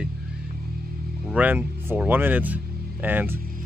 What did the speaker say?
Ran for 1 minute and